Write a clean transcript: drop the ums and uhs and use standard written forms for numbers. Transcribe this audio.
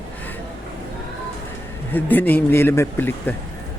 Deneyimleyelim hep birlikte.